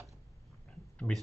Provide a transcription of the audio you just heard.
We